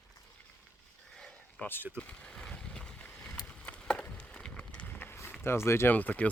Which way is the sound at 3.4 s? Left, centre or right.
Centre.